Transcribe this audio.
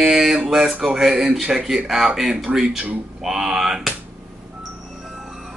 And let's go ahead and check it out in 3, 2, 1.